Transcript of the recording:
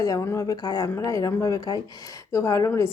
যেমনভাবে খায়, আমরা এরমভাবে খাই। তো ভাবলাম।